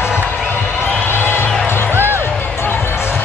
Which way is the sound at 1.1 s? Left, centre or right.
Left.